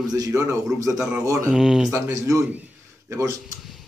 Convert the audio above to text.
De Girona o grups de Tarragona, que estan més lluny. Llavors,